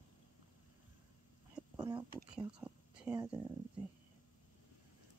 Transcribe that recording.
할 거라고 계약하고 해야 되는데.